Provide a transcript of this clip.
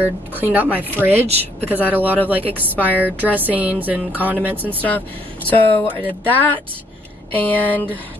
Cleaned out my fridge because I had a lot of like expired dressings and condiments and stuff. So I did that and